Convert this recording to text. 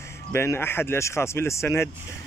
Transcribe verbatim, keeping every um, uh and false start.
بأن أحد الأشخاص بالسند.